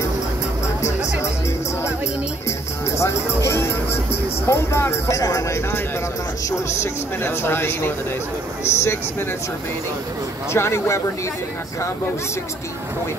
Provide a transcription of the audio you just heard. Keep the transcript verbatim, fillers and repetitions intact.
Is that what you need? An eight. Hold on for nine, but I'm not sure. Six minutes remaining. Six minutes remaining. Johnny Weber needing a combo sixteen point.